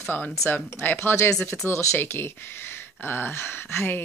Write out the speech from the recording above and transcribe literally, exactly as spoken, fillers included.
Phone, so I apologize if it's a little shaky. Uh, I.